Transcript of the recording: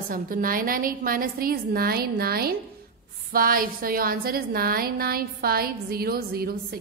Sum. तो 998 minus 3 is 995. So your answer is 995006.